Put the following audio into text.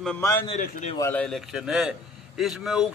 में मायने रखने वाला इलेक्शन है। इसमें।